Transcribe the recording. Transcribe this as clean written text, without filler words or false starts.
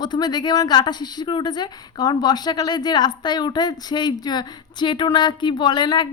প্রথমে দেখে আমার গাটা শিরশির করে উঠেছে, কারণ বর্ষাকালে যে রাস্তায় উঠে সেই চেটোনা কি বলে না।